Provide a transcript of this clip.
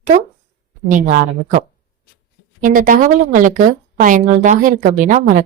நீங்க ஆரம்பிக்கும். இந்த தகவல் உங்களுக்கு பயனுள்ளதாக இருக்கு அப்படின்னா.